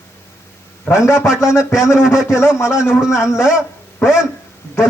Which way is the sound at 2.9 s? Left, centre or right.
Centre.